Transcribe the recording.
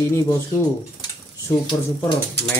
Ini bosku, super super.